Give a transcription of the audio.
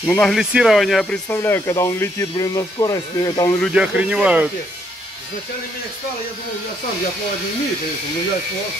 Ну, на глиссирование я представляю, когда он летит, блин, на скорости, там люди охреневают. Изначально меня стало, я думал, я сам, я плавать не умею, конечно, но я испугался.